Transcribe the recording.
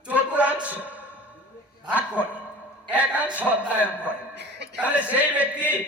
চতুর্থাংশ ভাগ করে, একাংশ অধ্যয়ন করে, তাহলে সেই ব্যক্তি।